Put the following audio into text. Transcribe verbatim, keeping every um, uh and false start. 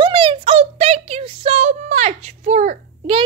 Humans, oh, thank you so much for getting.